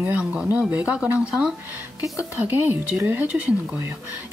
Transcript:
중요한 거는 외곽을 항상 깨끗하게 유지를 해주시는 거예요.